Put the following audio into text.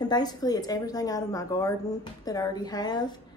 And basically it's everything out of my garden that I already have.